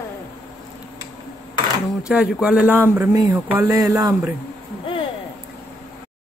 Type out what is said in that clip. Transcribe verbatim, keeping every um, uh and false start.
Pero muchacho, ¿cuál es el hambre, mijo? ¿Cuál es el hambre?